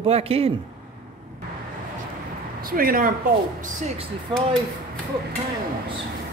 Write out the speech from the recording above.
Back in. Swinging arm bolt, 65 foot-pounds.